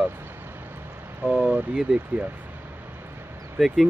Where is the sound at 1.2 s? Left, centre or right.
Right.